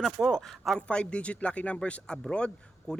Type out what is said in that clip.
Na po ang 5-digit lucky numbers abroad.